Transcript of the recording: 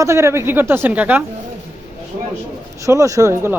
কত করে বিক্রি করতেছেন কাকা? 1600 এগুলো।